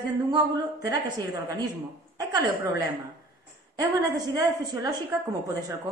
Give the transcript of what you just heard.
Dun óvulo terá que saír do organismo. E cal é o problema? É unha necesidade fisiolóxica como pode ser.